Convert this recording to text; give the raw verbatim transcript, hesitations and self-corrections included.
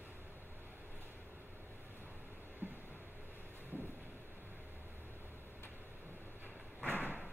(no speech)